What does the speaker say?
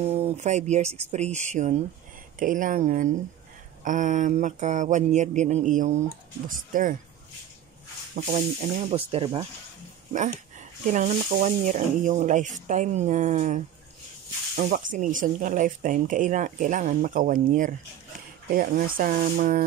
5 years expiration, kailangan maka 1 year din ang iyong booster. Maka one, ano nga, booster ba? Kailangan maka 1 year ang iyong lifetime nga ang vaccination ka lifetime, kailangan maka 1 year. Kaya nga sa mga